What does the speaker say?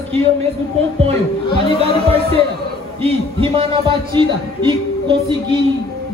Que eu mesmo componho, tá ligado, parceira? E rimar na batida e conseguir.